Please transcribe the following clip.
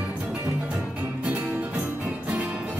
(no speech)